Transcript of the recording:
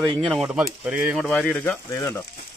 ഇങ്ങനെ അങ്ങോട്ട് മതി. ഒരു കൈ ഇങ്ങോട്ട് വാരി എടുക്കുക. ഇതുണ്ടോ?